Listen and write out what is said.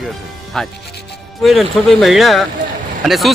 હા. રણછોડભાઈ મહિડા. અને શું?